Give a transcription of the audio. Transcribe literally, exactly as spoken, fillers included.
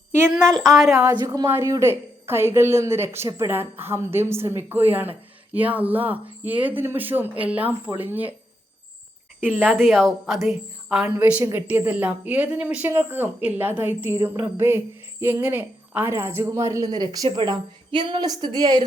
എന്നാൽ ആ രാജകുമാരിയുടെ കൈകളിൽ നിന്ന് രക്ഷപ്പെടാൻ ഹംദയും ശ്രമിക്കുകയാണ്. യാ അല്ലാ, ഏത് നിമിഷവും എല്ലാം പൊളിഞ്ഞ് ഇല്ലാതെയാവും. അതെ, ആൺവേഷം കെട്ടിയതെല്ലാം ഏത് നിമിഷങ്ങൾക്കകം ഇല്ലാതായി തീരും. റബ്ബേ, എങ്ങനെ ആ രാജകുമാരിൽ നിന്ന് രക്ഷപ്പെടാം എന്നുള്ള സ്ഥിതിയായിരുന്നു.